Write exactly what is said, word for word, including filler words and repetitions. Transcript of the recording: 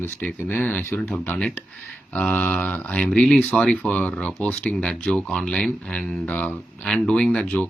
மிஸ்டேக்குன்னு. I shouldn't have done it. I am really sorry for posting that joke online and and doing that joke.